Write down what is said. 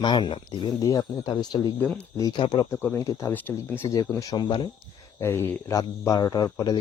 মায়ের নাম দিবেন, দিয়ে আপনি তাবিজটা লিখবেন। লিখার পর আপনি করবেন কি, তাবিজটা লিখবেন সে যে কোনো সোমবারে এই রাত 12টার পরে।